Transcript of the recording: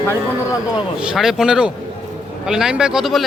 15.5। তাহলে নাইম ভাই কত বললেন?